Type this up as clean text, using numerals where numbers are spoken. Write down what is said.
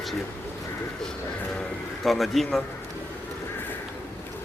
Та надійна.